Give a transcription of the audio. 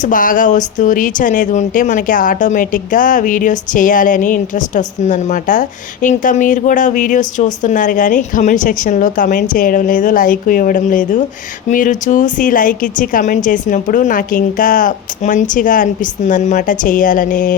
బాగా వస్తూ రీచ్ అనేది ఉంటే మనకి ఆటోమేటిక్గా వీడియోస్ చేయాలి అని ఇంట్రెస్ట్ వస్తుందన్నమాట. ఇంకా మీరు కూడా వీడియోస్ చూస్తున్నారు కానీ కమెంట్ సెక్షన్లో కమెంట్ చేయడం లేదు, లైక్ ఇవ్వడం లేదు. మీరు చూసి లైక్ ఇచ్చి కమెంట్ చేసినప్పుడు నాకు ఇంకా మంచిగా అనిపిస్తుంది అనమాట చేయాలనే.